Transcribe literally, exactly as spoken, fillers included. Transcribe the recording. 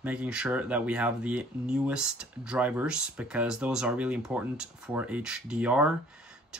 Making sure that we have the newest drivers, because those are really important for H D R. To